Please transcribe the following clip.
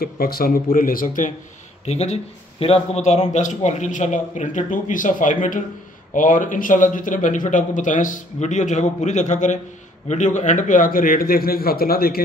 पाकिस्तान में पूरे ले सकते हैं। ठीक है जी। फिर आपको बता रहा हूँ बेस्ट क्वालिटी इंशाल्लाह, प्रिंटेड 2 पीस है 5 मीटर। और इंशाल्लाह जितने बेनिफिट आपको बताएं, वीडियो जो है वो पूरी देखा करें, वीडियो को एंड पे आके रेट देखने की खातिर ना देखें।